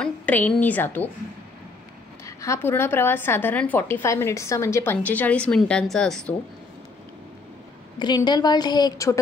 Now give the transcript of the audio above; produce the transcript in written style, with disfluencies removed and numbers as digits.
ट्रेननी जातो. हा पूर्ण प्रवास साधारण 45 मिनिट्सचा म्हणजे 45 मिनिटांचा असतो. ग्रिंडलवाल्ड हे एक छोटं.